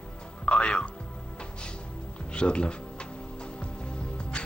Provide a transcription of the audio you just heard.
Այո։ Շատ լավ։